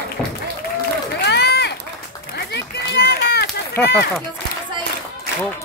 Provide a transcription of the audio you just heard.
すごい。マジックミラーだ、さすが。気をつけてください。お。